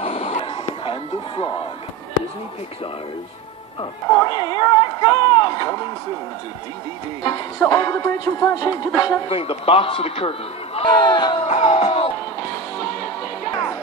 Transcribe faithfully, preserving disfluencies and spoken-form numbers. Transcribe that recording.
And the Frog. Disney Pixar's Up. Here I come! Coming soon to D V D. So over the bridge from Flushing to the ship. The box of the curtain.